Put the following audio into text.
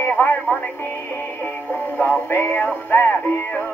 Harmonica, the best that is.